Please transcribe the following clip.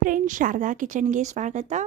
Friends, Sharada ಕಿಚನ್ಗೆ ಸ್ವಾಗತ.